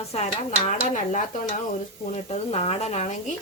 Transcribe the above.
പഞ്ചസാര നാടനല്ലാത്തതുകൊണ്ടാണ് ഒരു സ്പൂൺ ഇട്ടത്. നാടനാണെങ്കിൽ